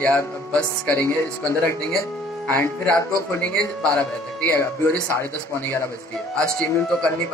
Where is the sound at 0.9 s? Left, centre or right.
Left.